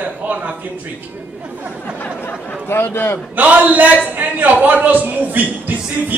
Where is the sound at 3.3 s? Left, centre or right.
Right.